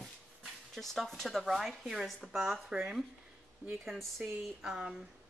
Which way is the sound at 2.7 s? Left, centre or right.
Centre.